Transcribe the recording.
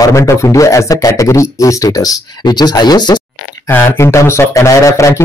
Government of India as the category A status, which is highest. And in terms of NIRF ranking,